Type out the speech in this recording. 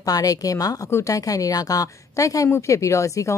ပါတဲ့ကင်းမှာ အခုတိုက်ခိုက်နေတာက တိုက်ခိုက်မှုဖြစ်ပြီးတော့ ဇီကုံ